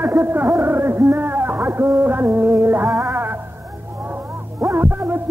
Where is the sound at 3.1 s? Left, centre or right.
Right.